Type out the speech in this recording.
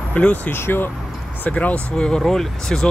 Плюс еще сыграл свою роль сезон.